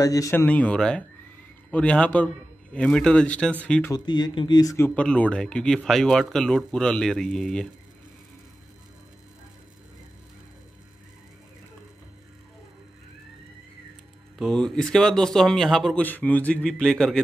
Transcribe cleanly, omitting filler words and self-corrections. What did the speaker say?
नहीं हो रहा है। और यहाँ पर emitter resistance heat होती है क्योंकि इसके ऊपर लोड है, क्योंकि 5 वाट का लोड पूरा ले रही है ये। तो इसके बाद दोस्तों हम यहाँ पर कुछ म्यूज़िक भी प्ले करके